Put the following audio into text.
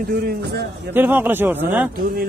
4000 bo'lsa, Telefon qilishaversin, ha? 4000.